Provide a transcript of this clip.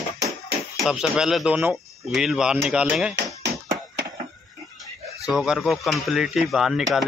सबसे पहले दोनों व्हील बाहर निकालेंगे, शॉकर को कम्प्लीट ही बाहर निकालेंगे।